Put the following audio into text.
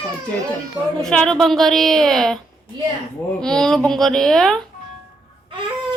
ಹುಷಾರು ಬಂಗಾರಿ, ಮೂರು ಬಂಗಾರಿ.